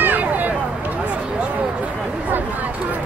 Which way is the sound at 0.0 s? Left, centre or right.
Right.